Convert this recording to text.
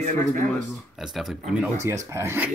That's definitely. You mean OTS pack?